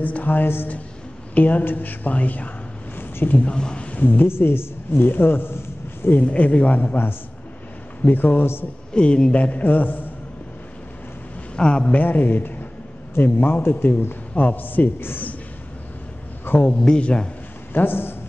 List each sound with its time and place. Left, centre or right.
0.0 s a woman's voice: left
3.0 s a sound: left
3.4 s speech: centre
4.0 s a woman's voice: left
6.2 s a man's voice: left
8.0 s a woman's voice: left
8.9 s a man's voice: centre; by 10.0 s left
11.5 s a man's voice: centre
12.0 s a woman's voice: left
16.6 s a man's voice: centre
17.7 s a woman's voice: left